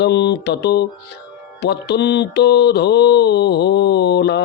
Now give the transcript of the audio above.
তত পতন্তোধো।